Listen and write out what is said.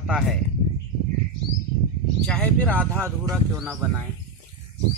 है, चाहे फिर आधा अधूरा क्यों ना बनाए।